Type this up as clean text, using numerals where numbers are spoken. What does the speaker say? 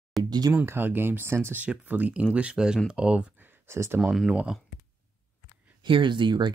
Digimon card game censorship for the English version of Sistermon Noir. Here is the